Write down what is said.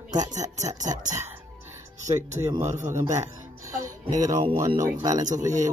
Tat, tat, tat, tat, tat. Straight to your motherfucking back. Nigga don't want no violence over here.